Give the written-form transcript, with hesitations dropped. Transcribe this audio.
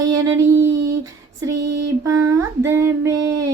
శ్రీపాదమే.